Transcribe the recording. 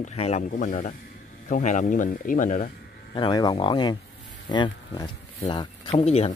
Hài lòng của mình rồi đó, không hài lòng như mình ý mình rồi đó, bắt đầu mấy bạn bỏ ngang nha, là không có gì thành.